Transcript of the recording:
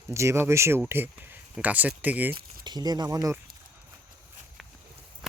যেভাবে সে উঠে গাছের থেকে ঠিলে নামানোর।